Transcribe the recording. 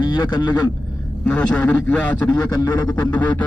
ചെറിയ കല്ലുകൾ നമ്മൾ ശേഖരിക്കുക. ആ ചെറിയ കല്ലുകളൊക്കെ കൊണ്ടുപോയിട്ട്.